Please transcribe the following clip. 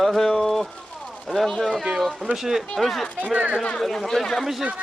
안녕하세요. 안녕하세요. 한별 씨, 한별 씨, 한별 씨, 한별 씨, 한별 씨.